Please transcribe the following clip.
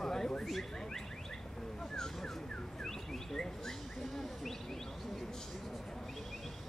Lá eu fico.